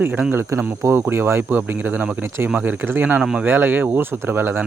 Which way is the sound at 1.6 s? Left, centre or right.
Right.